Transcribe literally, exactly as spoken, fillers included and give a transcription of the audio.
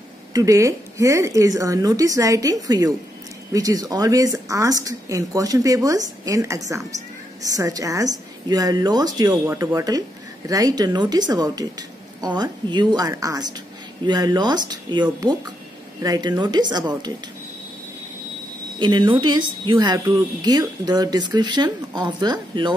Today, here is a notice writing for you, which is always asked in question papers in exams, such as you have lost your water bottle, write a notice about it. Or you are asked, you have lost your book, write a notice about it. In a notice, you have to give the description of the lost.